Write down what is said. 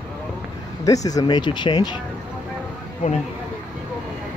This is a major change. Morning.